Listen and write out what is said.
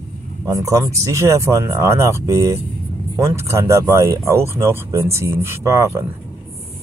Man kommt sicher von A nach B und kann dabei auch noch Benzin sparen.